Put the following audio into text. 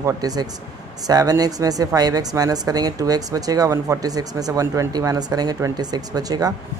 146। 7x में से 5x minus करेंगे 2x बचेगा, 146 में से 120 माइनस करेंगे 26 बचेगा।